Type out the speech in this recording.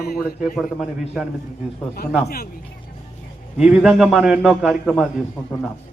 కూడా చేపడతామనే విషయాన్ని మీకు తీసుకొస్తున్నాం. ఈ విధంగా మనం ఎన్నో కార్యక్రమాలు తీసుకుంటున్నాం.